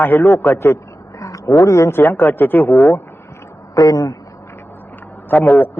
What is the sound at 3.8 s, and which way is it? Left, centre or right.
Speech, left.